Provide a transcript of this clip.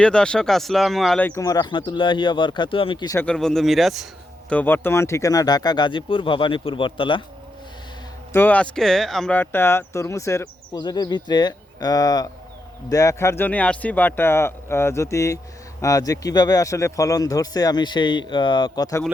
প্রিয় দর্শক, আসসালামু আলাইকুম রহমতুল্লাহি বরকাতু। আমি কৃষকের বন্ধু মিরাজ। তো বর্তমান ঠিকানা ঢাকা গাজীপুর ভবানীপুর বটতলা। তো আজকে আমরা একটা তরমুজের প্রজেক্টের ভিতরে দেখার জন্য আসছি, বাট যদি যে কিভাবে আসলে ফলন ধরছে আমি সেই কথাগুলো।